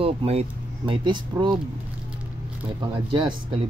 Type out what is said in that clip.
May test probe, may pang-adjust.